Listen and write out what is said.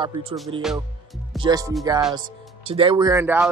Property tour video just for you guys. Today we're here in Dallas.